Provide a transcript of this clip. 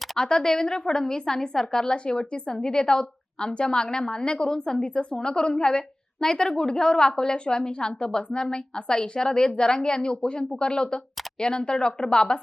आता देवेंद्र फडणवीस आणि सरकारला शेवटची संधी देत आहोत. आमच्या मागण्या मान्य करून संधीचं सोनं करून घ्यावे, नाहीतर गुडघ्यावर वाकवल्याशिवाय मी शांत बसणार नाही, असा इशारा देत जरांगे यांनी उपोषण पुकारलं होतं. यानंतर डॉक्टर बाबासाहेब.